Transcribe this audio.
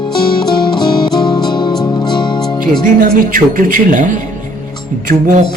যেদিন আমি ছোট ছিলাম, যুবক।